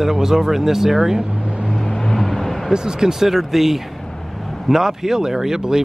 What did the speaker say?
That it was over in this area. This is considered the Nob Hill area, believe